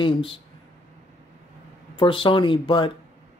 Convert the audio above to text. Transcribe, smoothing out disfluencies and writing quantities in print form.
Games for Sony, but